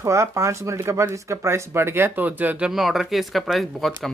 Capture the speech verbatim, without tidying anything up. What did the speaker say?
हुआ पाँच मिनट के बाद इसका प्राइस बढ़ गया। तो जब मैं ऑर्डर किया इसका प्राइस बहुत कम।